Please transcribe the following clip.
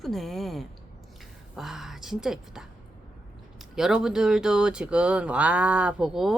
예쁘네. 와, 진짜 예쁘다. 여러분들도 지금 와 보고.